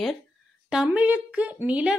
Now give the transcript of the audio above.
தமிழுக்கு நில.